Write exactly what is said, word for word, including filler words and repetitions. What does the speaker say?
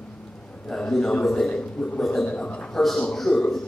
uh, you know, with a, with a, a personal truth.